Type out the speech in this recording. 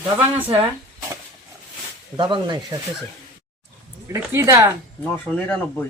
দাবাং আছে? দাবাং নাই, শেষ হয়েছে। এটা কি দাম? 999।